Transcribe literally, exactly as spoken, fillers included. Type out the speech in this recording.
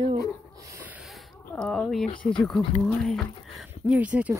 Oh, you're such a good boy. You're such a